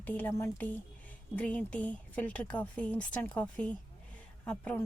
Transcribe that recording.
Tea, lemon tea, green tea, filter coffee, instant coffee, அப்புறம்.